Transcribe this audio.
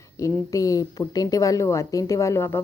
పుట్టింటి వాళ్ళు, అత్తింటి వాళ్ళు, అబ్బా.